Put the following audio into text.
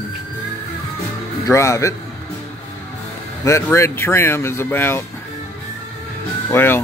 Drive it. That red trim is about, well,